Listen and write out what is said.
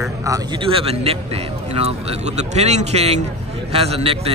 You do have a nickname. You know, the Pinning King has a nickname.